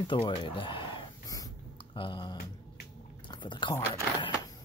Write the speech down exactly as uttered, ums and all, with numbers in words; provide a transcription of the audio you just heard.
Synthoid uh, for the card.